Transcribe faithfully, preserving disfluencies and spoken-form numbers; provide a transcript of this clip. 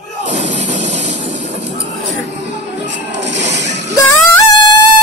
No!